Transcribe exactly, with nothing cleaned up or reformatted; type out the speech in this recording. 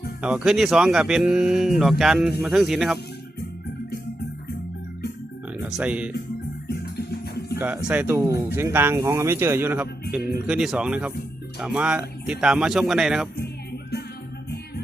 แล้วก็คืนที่สองก็เป็นดอกจันมาถึงศิลป์นะครับ อ่าก็ใส่ ก็ใส่ตู้เสียงกลางของอเมเจอร์อยู่นะครับ เป็นคืนที่สองนะครับสามารถติดตามมาชมกันได้นะครับ